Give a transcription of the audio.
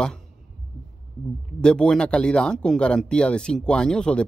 De buena calidad, con garantía de 5 años o de